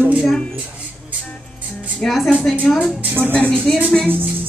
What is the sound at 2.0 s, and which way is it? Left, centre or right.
Speech, centre.